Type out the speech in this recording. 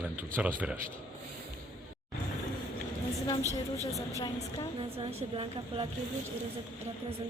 Talentu coraz wyraźniej. Nazywam się Róża Zabrzańska. Nazywam się Blanka Polakiewicz i reprezentuję.